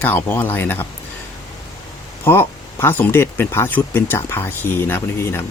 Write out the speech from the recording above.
เก่าเพราะอะไรนะครับ เพราะพระสมเด็จเป็นพระชุดเป็นจภาคีนะพี่ๆนะ